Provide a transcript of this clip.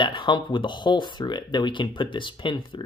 That hump with a hole through it that we can put this pin through.